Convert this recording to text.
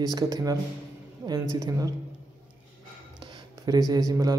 इसका thinner, NC thinner, फिर इसे ऐसे मिला।